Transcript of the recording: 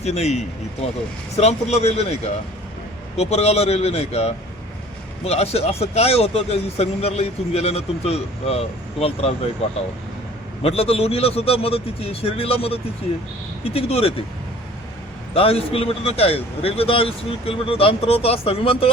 नाही तुम्हाला श्रीरामपूरला रेल्वे नाही का? कोपरगावला रेल्वे नाही का? मग असं असं काय होतं का संगमनेरला इथून गेल्यानं तुमचं तुम्हाला त्रासदायक वाटावं? म्हटलं तर लोणीला सुद्धा मदतीची आहे, शिर्डीला मदतीची आहे. किती दूर येते? 10-20 किलोमीटर काय रेल्वे 10-20 किलोमीटर अंतरावर तर असतं विमानतळ.